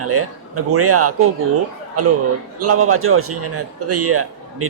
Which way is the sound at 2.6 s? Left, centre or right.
Right.